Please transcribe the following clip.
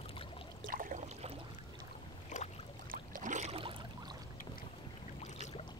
(no speech)